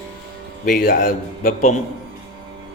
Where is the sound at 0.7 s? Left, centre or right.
Left.